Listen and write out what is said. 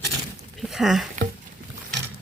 พี่ค่ะ